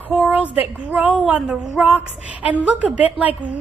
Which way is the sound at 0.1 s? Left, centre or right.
Right.